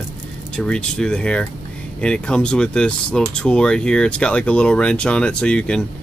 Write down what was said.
to reach through the hair. And it comes with this little tool right here. It's got like a little wrench on it so you can